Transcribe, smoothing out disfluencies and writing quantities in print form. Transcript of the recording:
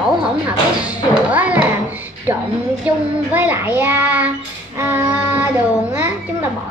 Hỗn hợp cái sữa là trộn chung với lại đường á, chúng ta bỏ.